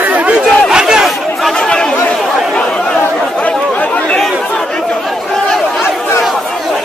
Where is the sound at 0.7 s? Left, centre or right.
Centre.